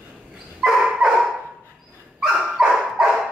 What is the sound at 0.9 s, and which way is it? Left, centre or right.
Dog, centre.